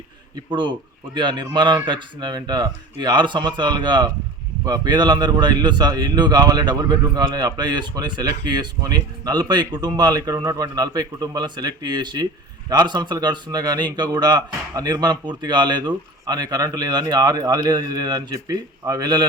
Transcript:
ఇప్పుడు కొద్దిగా నిర్మాణానికి వచ్చిన వెంట ఈ 6 సంవత్సరాలుగా పేదలందరూ కూడా ఇల్లు కావాలి, డబుల్ బెడ్రూమ్ కావాలి అప్లై చేసుకొని సెలెక్ట్ చేసుకొని 40 కుటుంబాలు, ఇక్కడ ఉన్నటువంటి 40 కుటుంబాలను సెలెక్ట్ చేసి 6 సంవత్సరాలు గడుస్తున్నా కానీ ఇంకా కూడా ఆ నిర్మాణం పూర్తి కాలేదు అని, కరెంటు లేదని, అది లేదని, ఇది లేదని చెప్పి ఆ వెళ్ళలే.